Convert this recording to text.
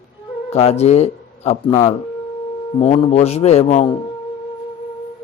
কাজে আপনার মন বসবে এবং।